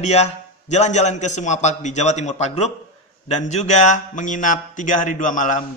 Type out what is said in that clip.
Hadiah jalan-jalan ke semua park di Jawa Timur Park Group dan juga menginap 3 hari 2 malam.